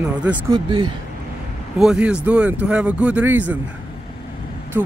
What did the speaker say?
This could be what he's doing to have a good reason to